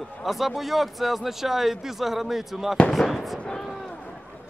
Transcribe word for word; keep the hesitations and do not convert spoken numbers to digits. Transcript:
А забуйок — це означає "йди за границю нафіг звідси".